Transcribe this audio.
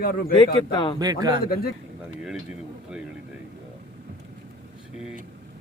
ಬೇಕಿತ್ತ? ಬೇಕಾ? ನಾನು ಹೇಳಿದ್ದೀನಿ, ಉತ್ತರ ಹೇಳಿದೆ. ಈಗ ಸಿ.